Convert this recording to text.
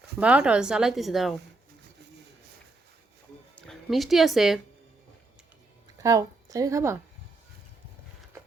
12টা বাজে, চালাইতেছি, দাঁড়াও। মিষ্টি আছে, খাও। তুমি খাবা?